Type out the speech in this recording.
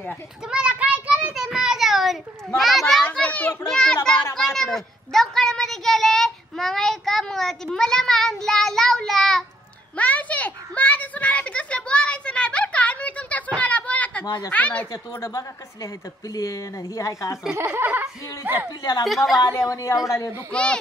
तुम्हाला काय करायचंय माझ्यावर? मला 12 टोपडं, तुला 12 माकडं. दवाखान्यामध्ये गेले मग एका मग ते मला आणला लावला. मावशी, माझ्या सुनाला बी तसलं बोलायचं नाही बरं का. आम्ही तुमच्या सुनाला बोलत. माझ्या सुनायच्या तोंड बघा कसले आहेत, पिलेन ही आहे का असं शिळीच्या पिल्ल्याला मवा आल्यावर एवढाले दुःख.